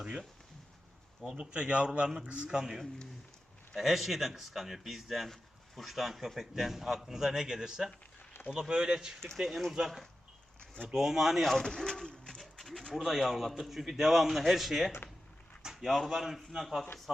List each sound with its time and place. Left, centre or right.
1.2 s a man's voice: centre
1.5 s a man's voice: right
3.8 s a man's voice: centre
9.8 s a man's voice: centre
10.8 s a man's voice: centre
11.5 s speech: centre
11.8 s pigeon: centre
12.5 s a sound: centre
12.9 s a man's voice: centre
15.6 s a sound: centre
15.9 s a man's voice: centre